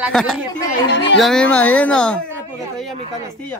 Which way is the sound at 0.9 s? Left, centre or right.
Left.